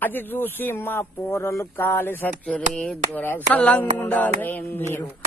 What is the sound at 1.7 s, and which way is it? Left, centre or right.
A man's voice, left.